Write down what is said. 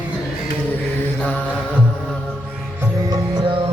Shri Ram.